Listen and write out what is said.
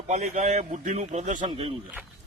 પાલિકાએ બુદ્ધિનું પ્રદર્શન કર્યું છે.